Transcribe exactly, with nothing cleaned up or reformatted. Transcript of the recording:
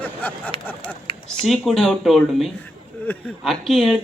She could have told me. ಅಕ್ಕಿ ಹೇಳ್.